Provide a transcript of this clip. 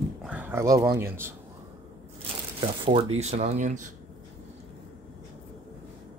I love onions. Got 4 decent onions.